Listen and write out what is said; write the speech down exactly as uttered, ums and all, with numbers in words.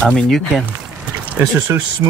I mean, you can, this is so smooth.